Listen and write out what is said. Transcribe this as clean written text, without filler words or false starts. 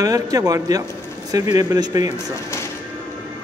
Vecchia guardia servirebbe l'esperienza.